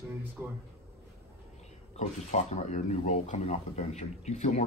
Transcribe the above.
Score. Coach was talking about your new role coming off the bench. Do you feel more